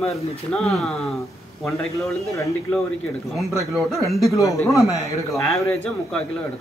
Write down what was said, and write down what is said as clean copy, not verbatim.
இருந்துச்சுன்னா 1.5 கிலோலேருந்து 2 கிலோ வரைக்கும் எடுக்கலாம். 1.5 kilo to 2 kilo வரைக்கும் நம்ம எடுக்கலாம். ஆவரேஜாக 3/4 கிலோ எடுக்கலாம்.